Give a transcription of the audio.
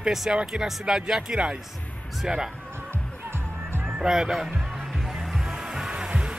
Especial aqui na cidade de Aquiraz, Ceará. A praia da...